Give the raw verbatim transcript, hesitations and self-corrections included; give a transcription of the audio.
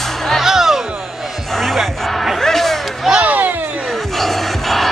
Oh! Where you at? Hey!